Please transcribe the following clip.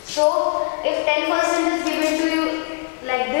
So if 10% is given to you like this,